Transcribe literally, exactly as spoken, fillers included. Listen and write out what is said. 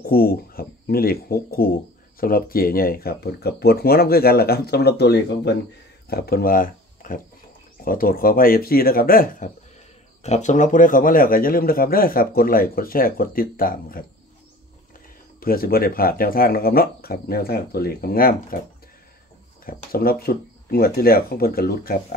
คู่ครับมีเลขหกคู่สำหรับเจใหญ่ครับเพิ่นก็ปวดหัวนำคือกันล่ะครับสำหรับตัวเลขของเพิ่นครับเพิ่นว่าครับ ขอโทษขออภัย เอฟ ซี นะครับเด้อครับ ครับสำหรับผู้ใดเข้ามาแล้วก็อย่าลืมนะครับเด้อครับกดไลค์กดแชร์กดติดตามครับ เพื่อสิบ่ได้พลาดแนวทางนะครับเนาะครับแนวทางตัวเลขงามๆครับ ครับสำหรับชุดงวดที่แล้วของเพิ่นก็หลุดครับ